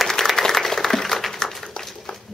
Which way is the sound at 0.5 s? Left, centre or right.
Centre.